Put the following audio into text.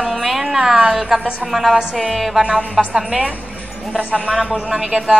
De moment, el cap de setmana va anar bastant bé, entre setmana, doncs, una miqueta.